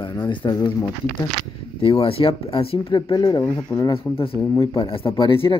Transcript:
¿No? De estas dos motitas. Te digo, así a simple pelo, y vamos a ponerlas juntas, se ve muy hasta pareciera.